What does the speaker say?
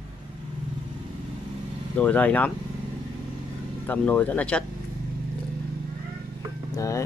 Rồi dày lắm, cầm nồi rất là chất. Đấy.